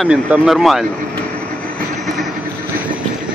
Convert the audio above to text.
Там нормально.